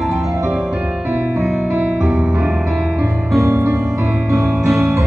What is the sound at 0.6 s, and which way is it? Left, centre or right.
Music, right.